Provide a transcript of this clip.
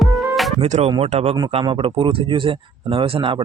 મિત્રો, મોટા ભાગનું કામ આપણે પૂરું થઈ ગયું છે અને હવે છે ને આપણે.